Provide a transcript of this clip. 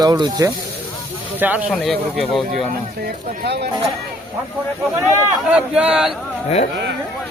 આવડું જ છે. 401 રૂપિયા ભાવ થયો. હે.